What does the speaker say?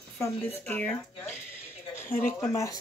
From this air. I think my mask.